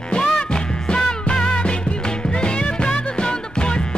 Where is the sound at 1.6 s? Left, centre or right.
Left.